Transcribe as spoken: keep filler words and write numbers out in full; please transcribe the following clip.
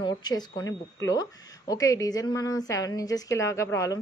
Note చేసుకొని బుక్లో, okay ఈ డిజైన్ మనం సెవెన్ ఇంచెస్కి ఇలాగా ప్రాబ్లమ్.